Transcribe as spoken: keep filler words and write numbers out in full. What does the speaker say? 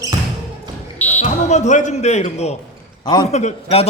한 번만 더 해주면 돼, 이런 거. 아, 야, 너.